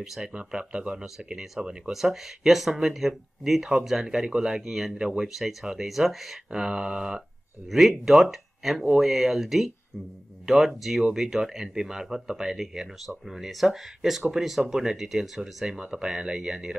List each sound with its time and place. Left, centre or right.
0.2 s speech: right
1.0 s speech: centre
5.2 s speech: centre
6.5 s speech: centre
7.7 s speech: centre